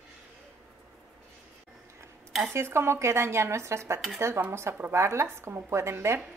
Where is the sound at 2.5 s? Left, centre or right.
Right.